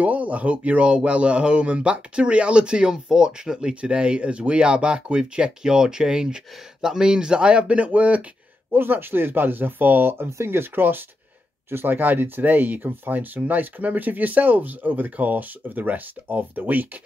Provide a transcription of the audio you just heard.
All. I hope you're all well at home and back to reality, unfortunately, today, as we are back with Check Your Change. That means that I have been at work, wasn't actually as bad as I thought, and fingers crossed, just like I did today, you can find some nice commemorative yourselves over the course of the rest of the week.